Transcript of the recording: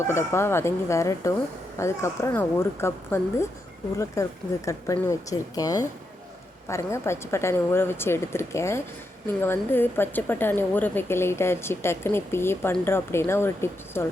கொதப்பாக வதங்கி வரட்டும். அதுக்கப்புறம் நான் ஒரு கப் வந்து உருளைக்கிழங்கு கட் பண்ணி வச்சுருக்கேன். பாருங்கள், பச்சை பட்டாணி ஊற வச்சு எடுத்திருக்கேன். நீங்கள் வந்து பச்சை பட்டாணி ஊற வைக்க லேட் ஆகிடுச்சி, டக்குன்னு இப்பயே பண்ணுறோம் அப்படின்னா ஒரு டிப்ஸ் சொல்கிறேன்.